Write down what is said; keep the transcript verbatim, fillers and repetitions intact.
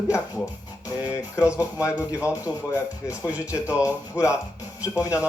Wybiakło. Kros wokół Małego Giewontu, bo jak spojrzycie, to góra przypomina nam